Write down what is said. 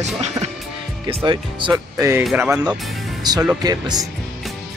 Eso que estoy grabando, solo que pues.